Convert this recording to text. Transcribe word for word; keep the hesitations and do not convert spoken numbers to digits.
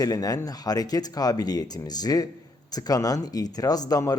Hareket kabiliyetimizi, tıkanan itiraz damarı.